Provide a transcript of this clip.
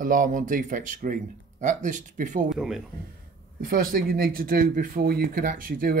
Alarm on defect screen. At this, before we film it. The first thing you need to do before you can actually do